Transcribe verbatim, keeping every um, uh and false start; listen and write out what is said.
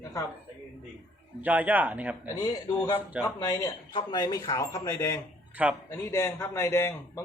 นะครับ ยาย่านี่ครับ อันนี้ดูครับ จ้ะ พับในเนี่ยพับในไม่ขาวพับในแดง ครับ อันนี้แดงพับในแดงบาง